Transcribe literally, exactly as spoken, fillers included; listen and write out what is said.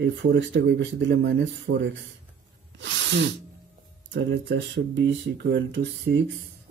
এই ফোর এক্সটাকে ওই পাশে দিলে minus four x, তাহলে চারশো বিশ equal to six.